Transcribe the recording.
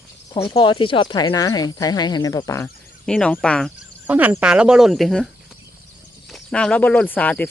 ของพ่อที่ชอบไถนาให้ไถให้แม่ปลาปลานี่หนองปลาต้องหันปลาแล้วบ่ล่นติเหรอ น้ำแล้วบ่ล่นสาติ